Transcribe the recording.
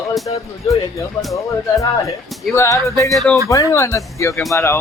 હવલદાર નું જોઈએ છે, અમારો હવલદાર આ છે. એવા હારું થઈને તો હું ભણવા નથી ગયો કે મારા.